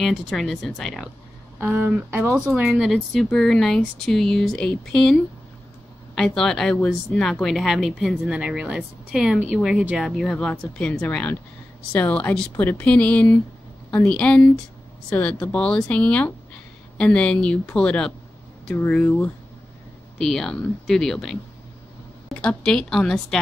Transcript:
And to turn this inside out. I've also learned that it's super nice to use a pin. I thought I was not going to have any pins, and then I realized, Tamm, you wear hijab, you have lots of pins around. So I just put a pin in on the end so that the ball is hanging out, and then you pull it up through the opening. Quick update on the